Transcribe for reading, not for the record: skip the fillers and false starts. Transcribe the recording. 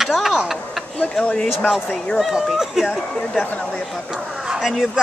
doll. Look, oh, he's mouthy. You're a puppy. Yeah, you're definitely a puppy. And you've got